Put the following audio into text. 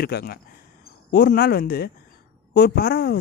இருக்காங்க. ஒரு நாள் வந்து ஒரு பறவை.